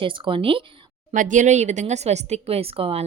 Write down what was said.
చేసుకొని మధ్యలో ఈ విధంగా స్వస్తిక్ వేసుకోవాలి.